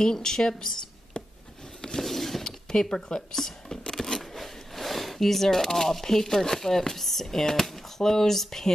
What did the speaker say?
Paint chips, paper clips. These are all paper clips and clothespins.